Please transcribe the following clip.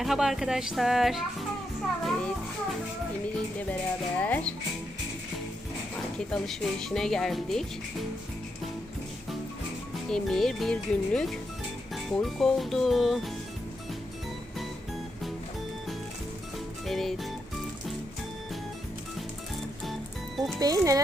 Merhaba arkadaşlar. Evet, Emir ile beraber market alışverişine geldik. Emir bir günlük Hulk oldu. Evet. Hulk Bey, neler